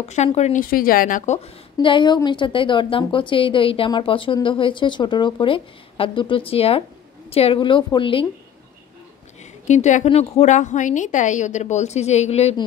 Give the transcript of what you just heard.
লোকসান করে নিশ্চয়ই যায় না কো। যাই হোক, মিস্টার তাই দরদাম করছে। এই তো এইটা আমার পছন্দ হয়েছে ছোটোর ওপরে। আর দুটো চেয়ারগুলোও ফোল্ডিং, কিন্তু এখনও ঘোরা হয়নি, তাই ওদের বলছি যে এইগুলো।